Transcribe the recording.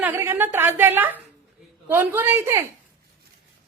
नागरिकांना त्रास द्यायला कोण कोण आहे इथे?